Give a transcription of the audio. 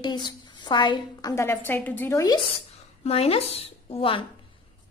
Is 5 on the left side to 0 is minus 1.